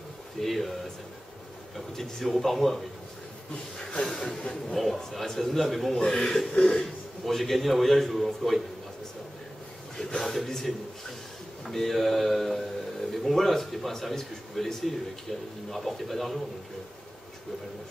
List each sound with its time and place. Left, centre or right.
0.4 s a man's voice: centre
2.0 s a man's voice: centre
3.7 s a sound: centre
4.7 s a man's voice: centre
5.9 s a man's voice: centre
9.9 s a man's voice: centre
11.7 s a man's voice: centre